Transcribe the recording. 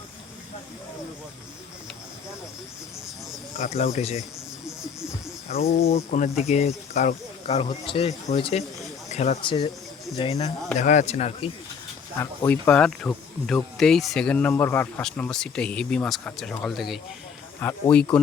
কাতলা উঠেছে। আর ও কোণের দিকে কার কার হচ্ছে হয়েছে খেলাচ্ছে, যাই না দেখা যাচ্ছে না আর কি। আর ওই পার ঢুকতেই সেকেন্ড নম্বর আর ফার্স্ট নম্বর সিটে হেভি মাছ খাচ্ছে সকাল থেকেই। আর ওই কোণে।